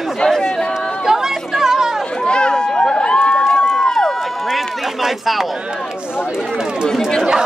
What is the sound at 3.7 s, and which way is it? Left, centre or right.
Run, centre.